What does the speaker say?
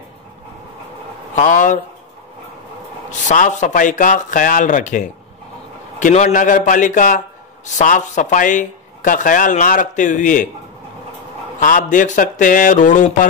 और साफ सफाई का ख्याल रखें। किनवट नगर पालिका साफ सफाई का ख्याल ना रखते हुए आप देख सकते हैं रोडों पर।